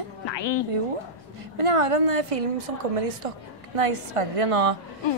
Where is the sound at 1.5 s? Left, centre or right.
Right.